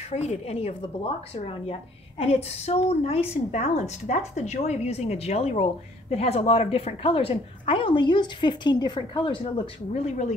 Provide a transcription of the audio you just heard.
Traded any of the blocks around yet, and it's so nice and balanced. That's the joy of using a Gelly Roll that has a lot of different colors, and I only used 15 different colors and it looks really, really